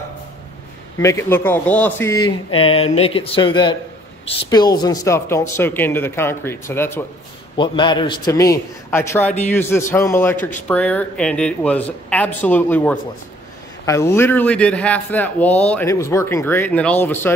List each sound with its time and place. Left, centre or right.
0.9 s a man's voice: centre